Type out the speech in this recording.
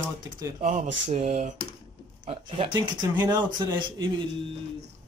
هو التقطير. بس لا. تنكتم هنا وتصير إيش؟